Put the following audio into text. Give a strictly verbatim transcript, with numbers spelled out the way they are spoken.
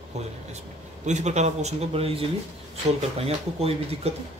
हो जाएगा इसमें। तो इस प्रकार आप क्वेश्चन को बड़े इजीली सोल्व कर पाएंगे, आपको कोई भी दिक्कत।